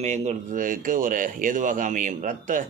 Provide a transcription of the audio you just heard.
இயங்குறதுக்கு ஒரு ஏதுவாக அமையும். இரத்த